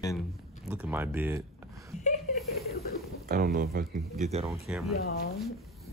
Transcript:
And look at my bed. I don't know if I can get that on camera. Y'all.